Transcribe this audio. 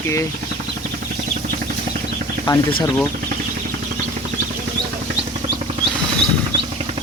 কে পানিতে ছাড়বো।